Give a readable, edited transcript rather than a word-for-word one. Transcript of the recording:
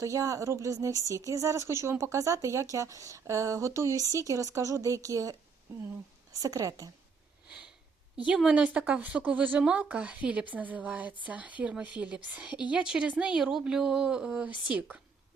То я роблю з них сік. І зараз хочу вам показати, як я готую сік, і розкажу деякі секрети. Є в мене ось така соковижималка, Philips називається, фірма Philips. І я через неї роблю сік.